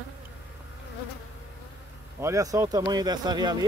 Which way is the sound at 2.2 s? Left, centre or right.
Centre.